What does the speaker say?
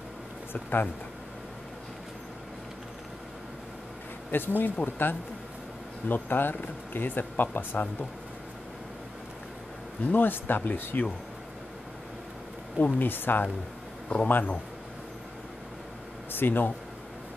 70. Es muy importante notar que ese Papa Santo no estableció un misal romano, sino